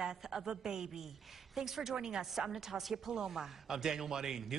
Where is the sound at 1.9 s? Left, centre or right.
Right.